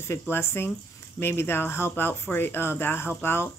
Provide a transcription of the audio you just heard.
Blessing. Maybe that'll help out.